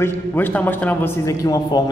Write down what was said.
Vou estar mostrando a vocês aqui uma forma